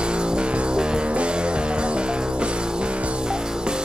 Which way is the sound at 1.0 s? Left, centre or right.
Right.